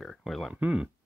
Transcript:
Where it's like,